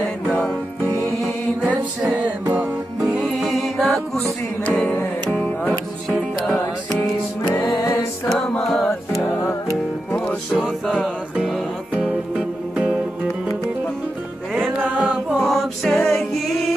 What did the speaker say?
Είναι ψέμα, μην ακούς τι λένε, αν τους κοιτάξεις μες στα μάτια, πόσο θα χαθούν. Έλα απόψε.